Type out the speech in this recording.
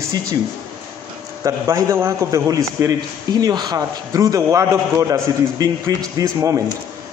Beseech you that by the work of the Holy Spirit in your heart, through the word of God as it is being preached this moment,